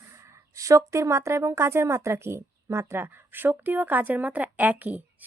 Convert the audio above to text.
শক্তির মাত্রা এবং কাজের মাত্রা কি? মাত্রা, শক্তি ও কাজের মাত্রা একই।